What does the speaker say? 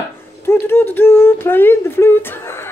Do, do, do, do, do, playing the flute.